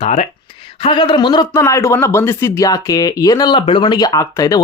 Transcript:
ಹಾಗಾದ್ರೆ ಮುನಿರತ್ನ ನಾಯ್ಡುವನ್ನ ಬಂಧಿಸಿದ್ಯಾಕೆ, ಏನೆಲ್ಲ ಬೆಳವಣಿಗೆ ಆಗ್ತಾ ಇದೆ?